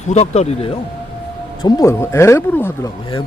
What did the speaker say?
구닥다리래요. 전부 앱으로 하더라고. 앱.